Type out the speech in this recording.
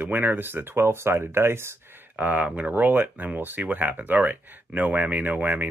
The winner, this is a 12-sided dice. I'm going to roll it, and we'll see what happens. All right. No whammy, no whammy,